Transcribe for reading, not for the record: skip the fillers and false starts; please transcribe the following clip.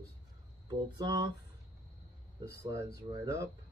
Bolts off. This slides right up.